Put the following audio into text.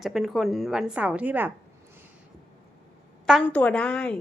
จะเป็นคนวันเสาร์ที่แบบ ตั้งตัวได้